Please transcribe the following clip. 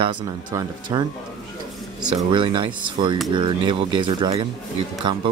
Until end of turn. So really nice for your Navelgazer Dragon. You can combo